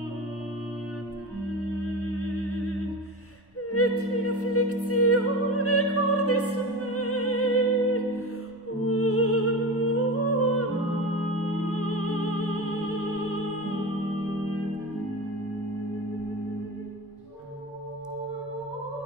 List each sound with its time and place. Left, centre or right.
3.7 s opera: left
7.0 s music: left
9.9 s humming: left
11.1 s music: left